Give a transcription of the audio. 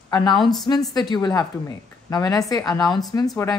Announcements that you will have to make. Now, when I say announcements, what I